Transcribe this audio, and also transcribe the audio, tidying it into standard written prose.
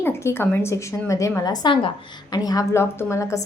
नक्की कमेंट सेक्शनमध्ये मला सांगा. आणि हा ब्लॉग तुम्हाला कसा